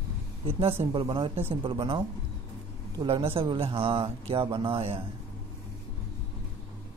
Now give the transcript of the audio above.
इतना सिंपल बनाओ, इतना सिंपल बनाओ, तो लगने से बोले हाँ क्या बनाया है।